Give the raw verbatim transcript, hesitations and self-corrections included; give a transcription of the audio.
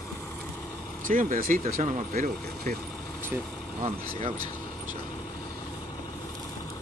Sí, un pedacito, ya nomás Perú, que feo. Sí. Onda, se abre. Ya.